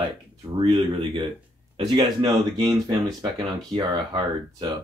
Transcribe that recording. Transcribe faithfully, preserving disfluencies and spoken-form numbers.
It's really, really good. As you guys know, the Gaines family specking on Kiara hard, so.